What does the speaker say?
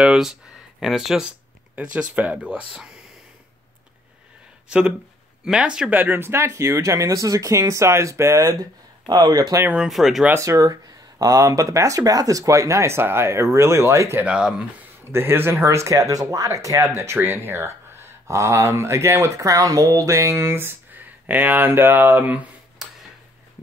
And it's just fabulous. So the master bedroom's not huge. I mean, this is a king-size bed. We got plenty of room for a dresser. But the master bath is quite nice. I really like it. The his and hers cat. There's a lot of cabinetry in here. Again, with the crown moldings and